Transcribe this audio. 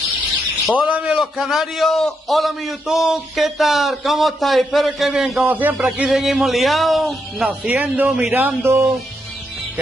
Hola, amigos los canarios, hola mi YouTube, ¿qué tal? ¿Cómo estáis? Espero que bien, como siempre, aquí seguimos liados, naciendo, mirando.